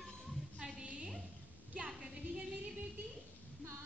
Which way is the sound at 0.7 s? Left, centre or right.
Right.